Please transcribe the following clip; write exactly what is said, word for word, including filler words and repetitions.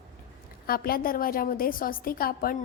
आपल्या दरवाजामध्ये स्वस्तिक आपण.